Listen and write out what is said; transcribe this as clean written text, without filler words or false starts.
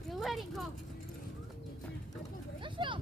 You let it go.